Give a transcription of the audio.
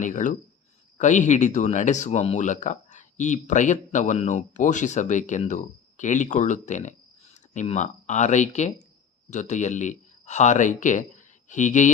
ಕೈ ಹಿಡಿದು ನಡೆಸುವ ಮೂಲಕ ಈ ಪ್ರಯತ್ನವನ್ನು ಪೋಷಿಸಬೇಕೆಂದು ಕೇಳಿಕೊಳ್ಳುತ್ತೇನೆ. ನಿಮ್ಮ ಆರೈಕೆ ಜೊತೆಯಲ್ಲಿ ಹಾರೈಕೆ ಹೀಗೆಯೇ.